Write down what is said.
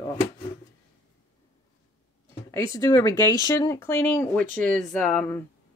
I used to do irrigation cleaning, which is